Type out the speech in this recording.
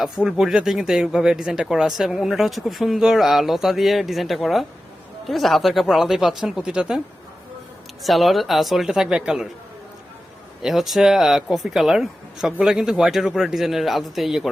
ফুল বডিটাতে কিন্তু এইভাবে ডিজাইনটা করা আছে এবং অন্যটা হচ্ছে খুব সুন্দর লতা দিয়ে ডিজাইনটা করা, ঠিক আছে। হাতের কাপড় আলাদাই পাচ্ছেন প্রতিটাতে। সালোয়ার সলিডে থাকবে এক কালার। এ হচ্ছে কফি কালার। সবগুলো কিন্তু হোয়াইটের উপরে ডিজাইনের আলাদা ইয়ে করা।